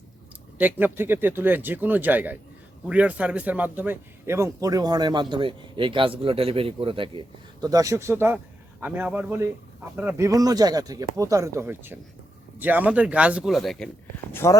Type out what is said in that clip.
টেকনাফ থেকে তেঁতুলিয়া যে কোনো জায়গায় কুরিয়ার সার্ভিসের মাধ্যমে এবং পরিবহনের মাধ্যমে এই গাছগুলো ডেলিভারি করে থাকি। তো দর্শক শ্রোতা, আমি আবার বলি, আপনারা বিভিন্ন জায়গা থেকে প্রতারিত হচ্ছেন যে আমাদের গাছগুলো দেখেন।